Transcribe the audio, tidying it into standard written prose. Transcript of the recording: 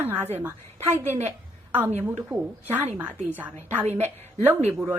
50မှာထိုက်တဲ့အောင်မြင်မှုတစ်ခုကိုရနေမှာအသေအချာပဲ။ဒါပေမဲ့လုပ်နေဖို့တော့။